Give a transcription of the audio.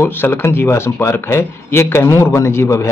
सलखन जीवाश्म पार्क है ये कैमूर वन्यजीव अभयारण्य।